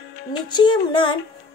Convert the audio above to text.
நிச்சயம் நான்